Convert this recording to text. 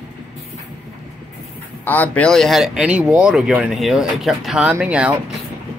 I barely had any water going in here. It kept timing out.